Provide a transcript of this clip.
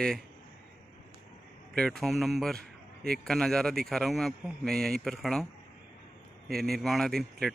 ये platform number 1 का नज़ारा दिखा रहा हूँ मैं आपको। मैं यहीं पर खड़ा हूँ। ये निर्माणाधीन।